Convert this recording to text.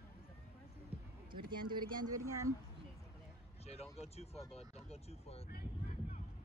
Do it again, do it again, do it again. Shay, don't go too far, bud. Don't go too far.